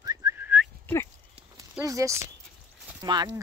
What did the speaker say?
Come here. What is this? My.